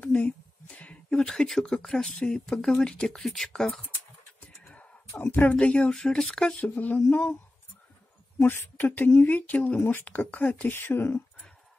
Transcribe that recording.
И вот хочу как раз и поговорить о крючках. Правда, я уже рассказывала, но, может, кто-то не видел, и, может, какая-то еще.